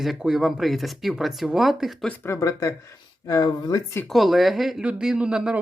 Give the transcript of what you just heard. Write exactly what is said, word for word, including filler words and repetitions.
З якою вам прийдеться співпрацювати, хтось приобрете е, в лиці колеги людину на, на.